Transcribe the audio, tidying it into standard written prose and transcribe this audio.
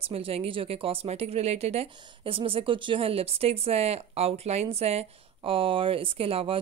मिल जाएंगी जो कि कॉस्मेटिक रिलेटेड है। इसमें से कुछ जो है लिपस्टिक्स हैं, आउटलाइंस हैं और इसके अलावा।